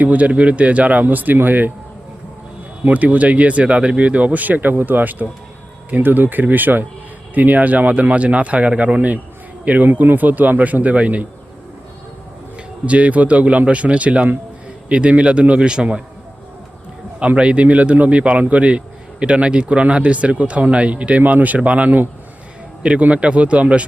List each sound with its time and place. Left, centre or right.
0.0 s speech: right
2.8 s speech: right
12.8 s speech: right
17.2 s speech: right